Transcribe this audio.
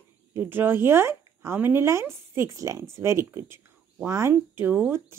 You draw here. How many lines? 6 lines. Very good. 1, 2,